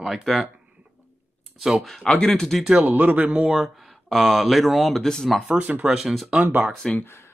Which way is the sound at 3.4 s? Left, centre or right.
Centre.